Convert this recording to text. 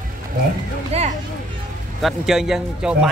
បាទ គាត់អញ្ជើញយើងចូលបាយ។